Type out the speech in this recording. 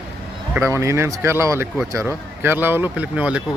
ఇక్కడ మన ఇండియన్స్ కేరళ వాళ్ళు ఎక్కువ వచ్చారు. కేరళ వాళ్ళు, ఫిలిప్పీన్ వాళ్ళు ఎక్కువగా.